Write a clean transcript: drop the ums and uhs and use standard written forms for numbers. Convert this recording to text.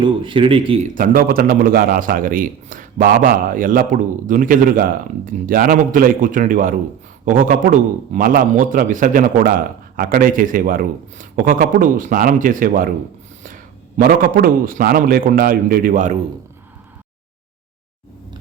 షిరిడీకి తండోపతండములుగా రాసాగరి. బాబా ఎల్లప్పుడూ దునికెదురుగా ధ్యానముగ్ధులై కూర్చునేవారు. ఒక్కొక్కప్పుడు మల మూత్ర విసర్జన కూడా అక్కడే చేసేవారు. ఒక్కొక్కప్పుడు స్నానం చేసేవారు. మరొకప్పుడు స్నానం లేకుండా ఉండేటివారు.